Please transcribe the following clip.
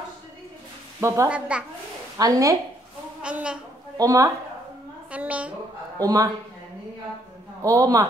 Baba. Baba. Anne. Anne. Oma. Anne. Oma. Oma.